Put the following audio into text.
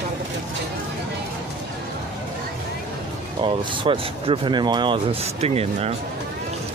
Oh, the sweat's dripping in my eyes and stinging now.